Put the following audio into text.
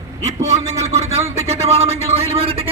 ഇപ്പോൾ നിങ്ങൾക്കൊരു general ticket വേണമെങ്കിൽ റെയിൽവേയുടെ ടിക്കറ്റ്.